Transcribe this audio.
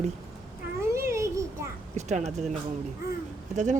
ഇഷ്ടമാണ് അച്ചാച്ചന്റെ കോമഡി. അച്ചാച്ചനെ.